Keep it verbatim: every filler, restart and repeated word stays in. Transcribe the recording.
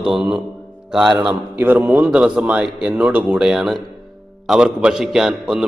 തോന്നുന്നു. കാരണം ഇവർ മൂന്ന് ദിവസമായി എന്നോട് കൂടെയാണ്. അവർക്ക് ഭക്ഷിക്കാൻ ഒന്നും.